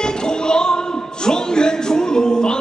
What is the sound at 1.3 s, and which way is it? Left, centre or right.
Music, left.